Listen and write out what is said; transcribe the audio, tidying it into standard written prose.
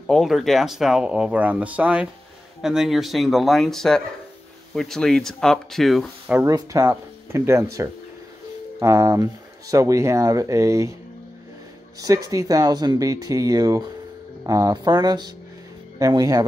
Older gas valve over on the side. And then you're seeing the Lineset, which leads up to a rooftop condenser. So we have a 60,000 BTU furnace, and we have